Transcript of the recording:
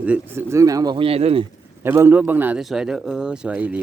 ซื้อหนังบ่พ่อใหญ่เด้อนี่ ให้เบิ่งดู เบิ่งหน้าสวยๆ เด้อ เออ สวยอีหลี